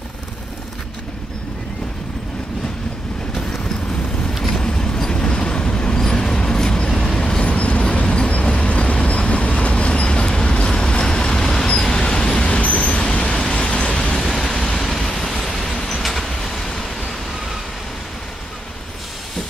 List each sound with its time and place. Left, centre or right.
4.5 s vehicle: centre
5.1 s train: left
5.9 s vehicle: centre
7.2 s vehicle: left
14.2 s vehicle: centre
16.0 s train: centre